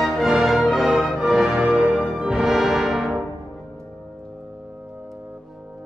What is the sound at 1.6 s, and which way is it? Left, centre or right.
Music, right.